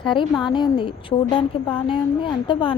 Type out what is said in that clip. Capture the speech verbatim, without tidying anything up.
Curry బాగానే ఉంది, చూడ్డానికి బాగానే ఉంది, అంతా బాగానే.